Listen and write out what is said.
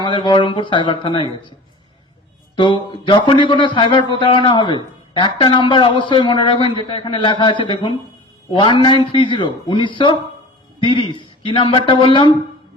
আমাদের বহরমপুর সাইবার থানায় গেছে। তো যখনই কোনো সাইবার প্রতারণা হবে, একটা নাম্বার অবশ্যই মনে রাখবেন, যেটা এখানে লেখা আছে দেখুন, 1930, 1930। কি নাম্বারটা বললাম?